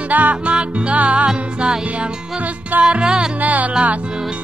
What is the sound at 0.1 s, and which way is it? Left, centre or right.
Music, right.